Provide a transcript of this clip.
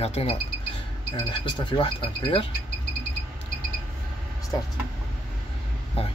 يعطينا يعني حبسنا في 1 امبير. Start. هاي.